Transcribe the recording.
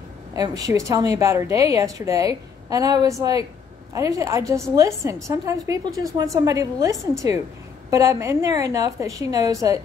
And she was telling me about her day yesterday, and I was like, I just listened. Sometimes people just want somebody to listen to. But I'm in there enough that she knows that.